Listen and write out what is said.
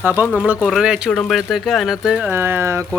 അപ്പം നമ്മൾ കൊറിയർ അയച്ചു വിടുമ്പോഴത്തേക്ക് അതിനകത്ത്.